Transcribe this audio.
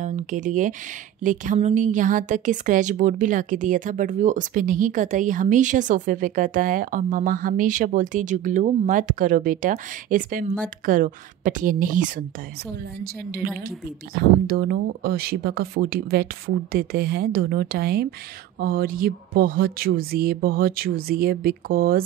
उनके लिए। लेकिन हम लोग ने यहाँ तक कि स्क्रैच बोर्ड भी ला के दिया था, बट वो उस पर नहीं करता, ये हमेशा सोफे पे करता है। और मम्मा हमेशा बोलती है जुगलू मत करो बेटा, इस पर मत करो, बट ये नहीं सुनता है। So lunch and dinner baby हम दोनों शिबा का food, wet food देते हैं दोनों टाइम। और ये बहुत चूज़ी है, बहुत चूज़ी है, because.